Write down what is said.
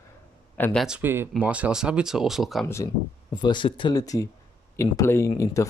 And that's where Marcel Sabitzer also comes in. Versatility in playing in